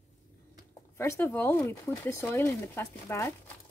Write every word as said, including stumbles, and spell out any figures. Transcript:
First of all, we put the soil in the plastic bag.